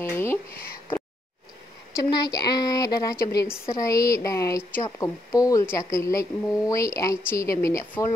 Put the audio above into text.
ចំណែកឯតារាចម្រៀងស្រីដែលជាប់កំពូលចាគឺលេខ1 IG ដែលមានអ្នក follow។